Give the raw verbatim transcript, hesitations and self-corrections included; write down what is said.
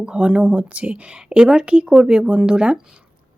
ঘন হচ্ছে। এবার কি করবে বন্ধুরা?